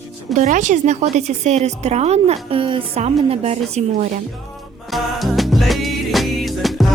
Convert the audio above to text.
До речі, знаходиться цей ресторан саме на березі моря. Ladies and